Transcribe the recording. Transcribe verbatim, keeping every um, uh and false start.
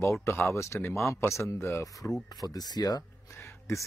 About to harvest an Imam Pasand uh, fruit for this year. This